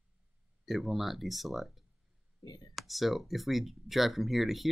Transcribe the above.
It will not deselect. Yeah. So if we drag from here to